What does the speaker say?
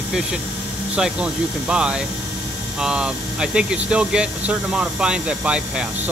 Efficient cyclones you can buy. I think you still get a certain amount of fines that bypass.